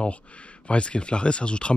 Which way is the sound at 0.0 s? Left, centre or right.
Left.